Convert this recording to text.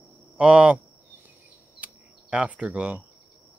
Oh, afterglow.